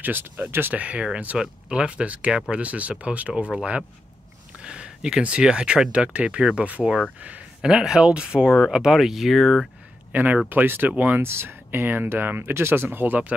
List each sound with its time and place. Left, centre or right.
0.0 s speech: right
0.7 s speech: right
4.6 s a sound: centre
5.4 s speech: centre
7.6 s speech: centre
10.1 s speech: right